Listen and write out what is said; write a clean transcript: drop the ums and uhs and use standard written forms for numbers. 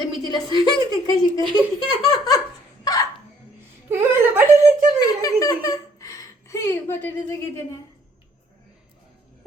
मी तिला सांगते कशी करायची. मी म्हणलं बटाट्याच्या भेळ घेते. हे बटाट्याचं घेते ना.